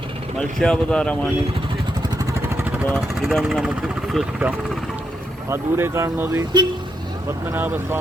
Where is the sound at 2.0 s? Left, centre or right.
Right.